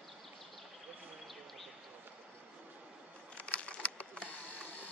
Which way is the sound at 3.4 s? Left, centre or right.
Left.